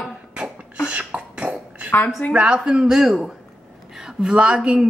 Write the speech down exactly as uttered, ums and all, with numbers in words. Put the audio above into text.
I'm singing. Ralph and Lou. Vlogging.